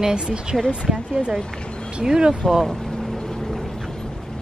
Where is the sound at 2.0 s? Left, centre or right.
Centre.